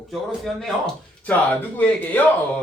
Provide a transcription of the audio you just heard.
목적어로 쓰였네요. 자, 누구에게요?